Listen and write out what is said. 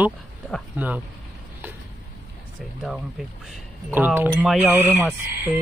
Da. Da. Să-i dau un pic. Mai au rămas pe.